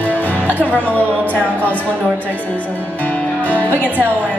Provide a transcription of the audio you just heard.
I come from a little old town called Splendora, Texas, and we can tell when